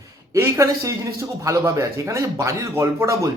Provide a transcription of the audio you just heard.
এইখানে সেই জিনিসটা খুব ভালোভাবে আছে। এখানে যে বাড়ির গল্পটা বলছে।